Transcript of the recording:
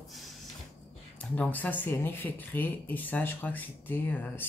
Donc ça, c'est un effet craie. Et ça, je crois que c'était